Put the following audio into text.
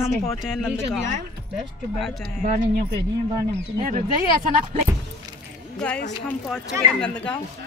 हम पहुँचे हैं नंदगांव। गाइस हम पहुँच चुके हैं नंदगांव।